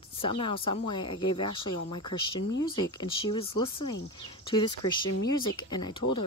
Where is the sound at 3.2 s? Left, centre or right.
Centre.